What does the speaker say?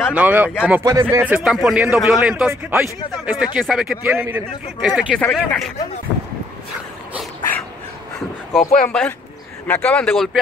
No, como pueden ver, se están poniendo violentos. Ay, este quién sabe qué tiene, miren. Este quién sabe qué. Como pueden ver, me acaban de golpear.